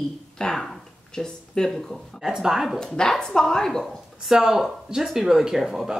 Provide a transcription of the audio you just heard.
Found. Just biblical. That's Bible. That's Bible. So just be really careful about